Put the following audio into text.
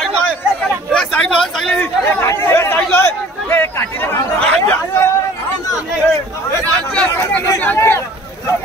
साईडला.